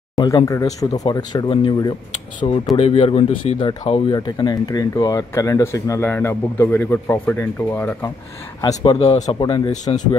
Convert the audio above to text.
Welcome traders to the Forex Trade One new video. So today we are going to see that how we are taking an entry into our calendar signal and book the very good profit into our account. As per the support and resistance, we